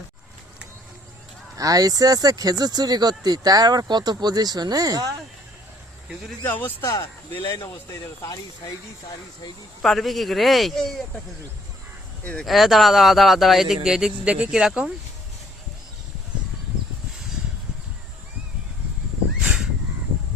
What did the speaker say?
আইসে আছে খেজুর চুরি করতে, তার আবার কত পজিশনে। খেজুরের যে অবস্থা, বেলাইন অবস্থা, এই দেখো চারি সাইডই চারি সাইডই। পারবি কি রে? এই একটা খেজুর, এই দেখো। এ দাঁড়া দাঁড়া দাঁড়া দাঁড়া, এদিক দিয়ে এদিক দেখি কিরকম।